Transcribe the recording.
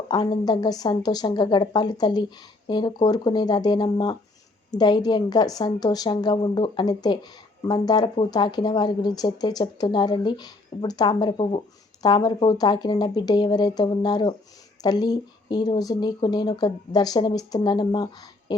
ఆనందంగా సంతోషంగా గడపాలి తల్లి. నేను కోరుకునేది అదేనమ్మా. ధైర్యంగా సంతోషంగా ఉండు అనితే మందార పువ్వు తాకిన వారి గురించి అయితే చెప్తున్నారండి. ఇప్పుడు తామర పువ్వు తాకిన నా బిడ్డ ఎవరైతే ఉన్నారో తల్లి, ఈరోజు నీకు నేను ఒక దర్శనమిస్తున్నానమ్మా.